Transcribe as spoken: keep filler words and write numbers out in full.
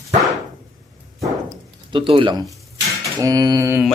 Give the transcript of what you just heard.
Totoo lang, kung